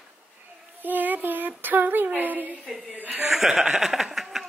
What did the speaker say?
Yeah, Dad, totally ready.